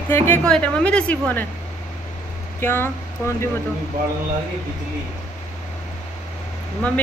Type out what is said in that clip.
थे के कोई तेरे मम्मी देसी फोन है? क्यों? फोन दूं मैं तो। बालन लाग रही बिजली। मम्मी।